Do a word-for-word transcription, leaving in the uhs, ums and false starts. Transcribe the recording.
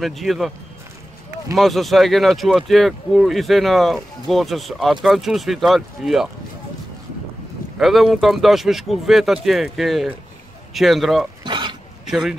Me gjitha. Masë sa e kena qu atje, kur i thena gocës, a të kanë qu në spital? Ja. Edhe unë kam dash me shku vetë atje ke qendra që rrinë.